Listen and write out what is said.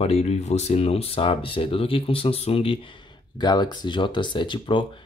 Aparelho e você não sabe, certo? Eu tô aqui com o Samsung Galaxy J7 Pro.